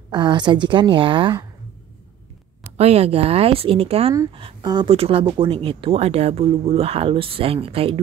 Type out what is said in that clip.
sajikan ya. Oh ya guys, ini kan pucuk labu kuning itu ada bulu-bulu halus yang kayak.